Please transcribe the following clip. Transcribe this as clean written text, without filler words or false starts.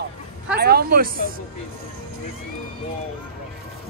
I almost puzzle pieces missing the wall.